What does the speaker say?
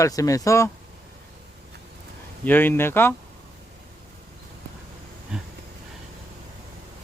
말씀에서 여인네가.